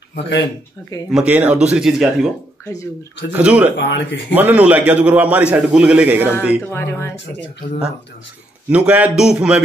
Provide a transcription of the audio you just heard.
मकैन। McCain. और दूसरी चीज क्या थी वो? खजूर। खजूर। पहाड़ के। मन नु लग गया जो हमारी साइड गुलगुले कहे करम थी। तुम्हारे वहाँ ऐसे कहते हैं। नु कहा धूप में।